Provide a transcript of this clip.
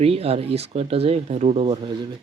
3 আর স্কোয়ারটা যায় এখানে রুট ওভার হয়ে যাবে।